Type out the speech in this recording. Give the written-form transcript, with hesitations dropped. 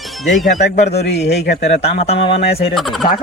যেই খেত একবার ধরি সেই খেতের তামা তামা বানায় ছেড়ে দিই।